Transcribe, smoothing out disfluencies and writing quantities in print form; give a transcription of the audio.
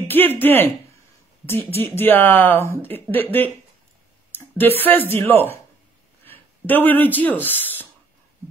Give them they face the law, they will reduce.